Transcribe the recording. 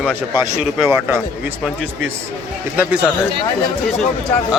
मासे 500 रुपये वाटा, 20-25 पीस. कितना पीस आता है?